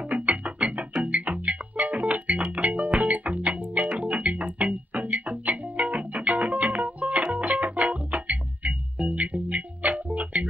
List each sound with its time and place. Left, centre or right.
0.1 s music: right